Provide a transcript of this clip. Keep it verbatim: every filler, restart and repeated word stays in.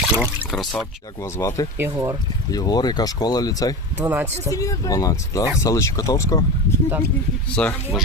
Все, красавчик. Як вас звати? Єгор. Єгор, яка школа, ліцей? дванадцять. дванадцять, да? Селище Котовського? Так. Все,.